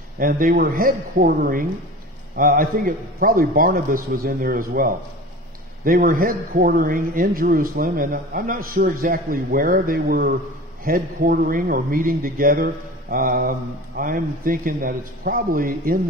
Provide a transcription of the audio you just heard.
And they were headquartering, I think probably Barnabas was in there as well. They were headquartering in Jerusalem, and I'm not sure exactly where they were headquartering or meeting together. I'm thinking that it's probably in